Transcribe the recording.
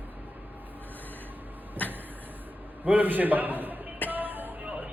Böyle bir şey bak.